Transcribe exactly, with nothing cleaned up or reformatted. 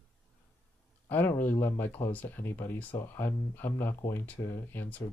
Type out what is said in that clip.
I don't really lend my clothes to anybody, so I'm I'm not going to answer.